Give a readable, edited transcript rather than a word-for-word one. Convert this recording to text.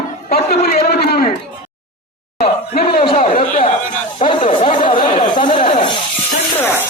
10.73.